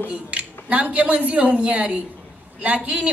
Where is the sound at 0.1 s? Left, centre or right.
Right.